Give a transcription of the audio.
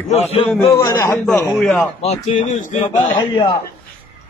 شابه وأنا حبه خويا. ماتيني جديدة. حيه.